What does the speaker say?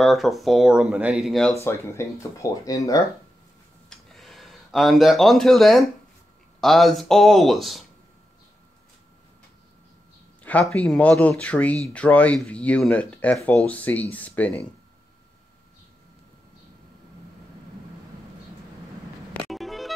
Starter forum and anything else I can think to put in there. And until then, as always, happy Model 3 drive unit FOC spinning.